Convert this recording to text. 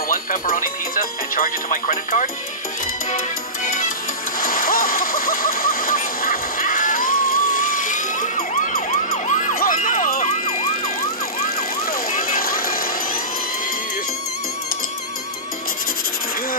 One pepperoni pizza and charge it to my credit card? Oh no!